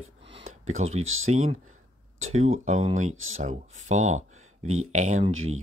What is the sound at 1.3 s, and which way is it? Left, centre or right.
Speech, right.